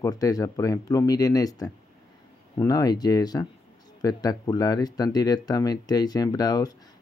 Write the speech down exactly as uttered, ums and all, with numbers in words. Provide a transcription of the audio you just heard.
Corteza. Por ejemplo, miren esta, una belleza espectacular, están directamente ahí sembrados.